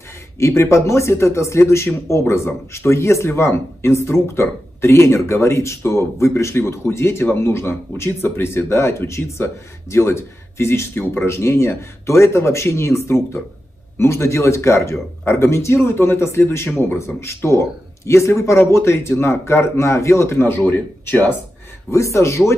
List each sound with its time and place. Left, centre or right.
0.4 s speech: left
21.9 s speech: left